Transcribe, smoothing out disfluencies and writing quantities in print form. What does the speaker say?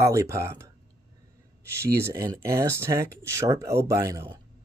Lollipop. She's an Aztec sharp albino.